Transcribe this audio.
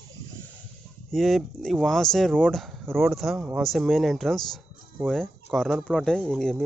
ये वहाँ से रोड था, वहाँ से मेन एंट्रेंस वो है, कॉर्नर प्लॉट है। ये भी।